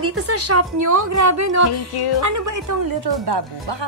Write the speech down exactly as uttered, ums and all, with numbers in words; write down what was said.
Dito sa shop nyo, grabe no? Thank you. Ano ba itong Little Babou? Baka